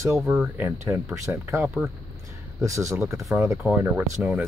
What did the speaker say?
Silver and 10% copper. This is a look at the front of the coin, or what's known as